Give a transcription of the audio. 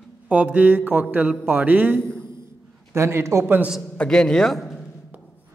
Of the cocktail party. Then it opens again here.